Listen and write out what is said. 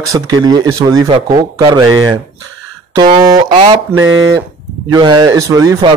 मकसद के लिए इस वजीफ़ा को कर रहे हैं। तो आपने जो है इस वजीफ़ा।